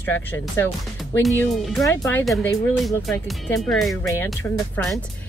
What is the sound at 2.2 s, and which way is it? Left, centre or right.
Speech, centre.